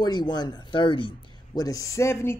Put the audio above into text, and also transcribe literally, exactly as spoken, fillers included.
forty-one thirty with a seventy.